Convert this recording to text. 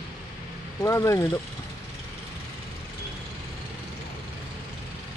ང་མེད་མི་འདུག།